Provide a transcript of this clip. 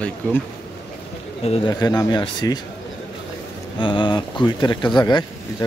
আলাইকুম। এই দেখেন আমি আসছি কুয়েতের একটা জায়গায়। এই।